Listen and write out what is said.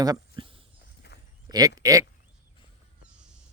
ครับ เอ็กเอ็ก